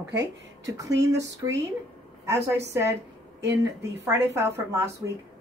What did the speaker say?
Okay, to clean the screen, as I said in the Friday file from last week,